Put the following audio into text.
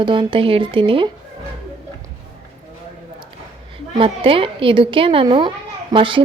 ಅಂತ ಹೇಳ್ತೀನಿ. ಮತ್ತು ಇದಕ್ಕೆ ನಾನು ಮಷಿನ್.